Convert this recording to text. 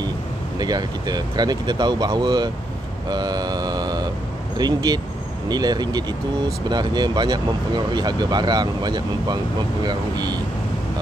Negara kita. Kerana kita tahu bahawa nilai ringgit itu sebenarnya banyak mempengaruhi harga barang, banyak mempengaruhi.